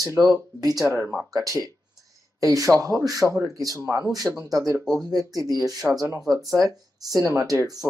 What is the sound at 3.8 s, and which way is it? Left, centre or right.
Speech, right.